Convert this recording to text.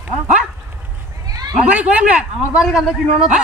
হ্যাঁ? আমার বাড়ি কই আমরা? আমার বাড়ি কান্দা কি নন।